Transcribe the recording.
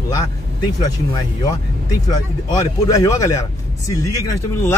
Lá, tem filhotinho no RO, tem filhotinho. Olha, depois do RO, galera, se liga que nós estamos indo lá.